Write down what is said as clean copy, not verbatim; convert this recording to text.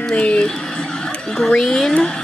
The green.